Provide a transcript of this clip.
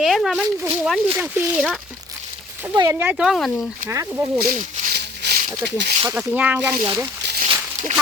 ห็นว่ามันบ่ฮู้วันอยู่จังซี่เนาะ มันบ่เห็นยายท้องมันหาก็บ่ฮู้เด้นี่ แล้วก็สิเขาก็สิย่างอย่างเดียวเด้อ ผู้ข